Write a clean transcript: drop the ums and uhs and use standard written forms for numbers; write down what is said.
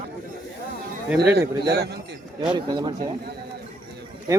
ఏం రేట్ ఇప్పుడు జర? ఎవరు పెద్ద మనిషి? ఏం?